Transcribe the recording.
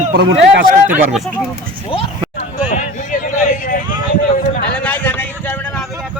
পরবর্তী কাজ করতে পারবে।